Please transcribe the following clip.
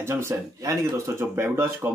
Assumption, यानी कि दोस्तों जो बेवडॉज।